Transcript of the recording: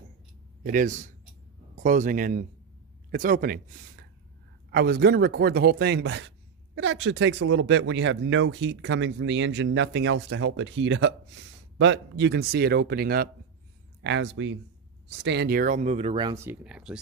It is closing and it's opening. I was going to record the whole thing, but it actually takes a little bit when you have no heat coming from the engine, nothing else to help it heat up. But you can see it opening up as we stand here. I'll move it around so you can actually